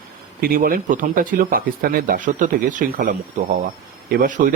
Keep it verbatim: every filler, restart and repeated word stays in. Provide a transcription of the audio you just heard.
তিনি বলেন, প্রথমটা ছিল পাকিস্তানের দাসত্ব থেকে শৃঙ্খলামুক্ত হওয়া, এবার।